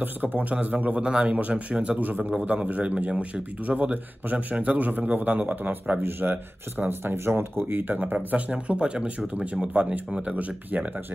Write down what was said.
To wszystko połączone z węglowodanami, możemy przyjąć za dużo węglowodanów, jeżeli będziemy musieli pić dużo wody, możemy przyjąć za dużo węglowodanów, a to nam sprawi, że wszystko nam zostanie w żołądku i tak naprawdę zacznie nam chlupać, a my się tu będziemy odwadniać, pomimo tego, że pijemy. Także